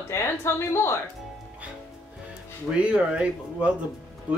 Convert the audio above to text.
Dan, tell me more. We are able, well, the